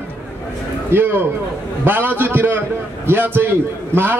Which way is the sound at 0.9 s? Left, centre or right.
Right.